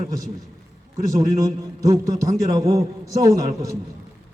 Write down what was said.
것입니다. 그래서 우리는 더욱더 단결하고 싸워나갈 것입니다.